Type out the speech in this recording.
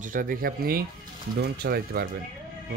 যেটা দেখে আপনি ড্রোন চালাইতে পারবেন।